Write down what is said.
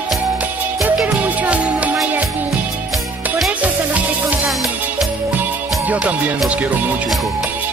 Yo quiero mucho a mi mamá y a ti. Por eso te lo estoy contando. Yo también los quiero mucho, hijo.